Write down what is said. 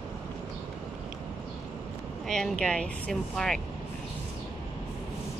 Ayan guys, yung park.